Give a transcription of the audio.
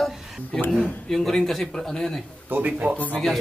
Yung green kasi, ano yan eh. Tubig po. Tubig yan.